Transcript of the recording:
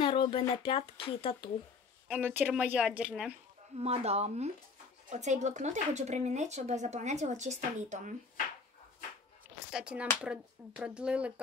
Робить на п'ятки тату. Воно термоядерне. Мадам. Оцей блокнот я хочу примінити, щоб заповняти його чисто літом. Кстати, нам продлили.